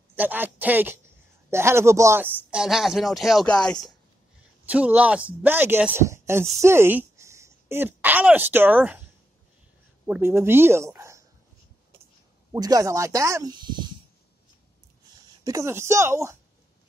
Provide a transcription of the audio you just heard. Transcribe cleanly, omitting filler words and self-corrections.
That I take the Hollywood Boss and Hazbin Hotel guys to Las Vegas and see if Aleister would be revealed. Would you guys not like that? Because if so,